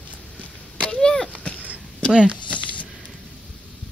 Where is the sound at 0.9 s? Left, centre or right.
Centre.